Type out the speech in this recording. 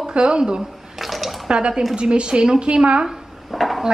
Colocando pra dar tempo de mexer e não queimar lá.